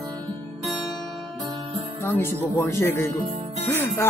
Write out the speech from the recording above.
Nangis bukuang siya kayo.